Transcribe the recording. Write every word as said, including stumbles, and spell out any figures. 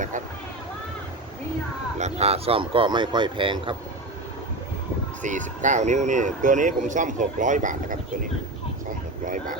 ครับ ราคาซ่อมก็ไม่ค่อยแพงครับ สี่สิบเก้า นิ้วนี่ ตัวนี้ผมซ่อม หกร้อย บาทนะครับ ตัวนี้ซ่อม หกร้อย บาท